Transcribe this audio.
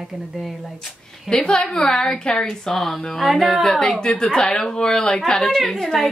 Back in the day, like they played Mariah Carey's song, the one that they did the title for, like kind of changed it.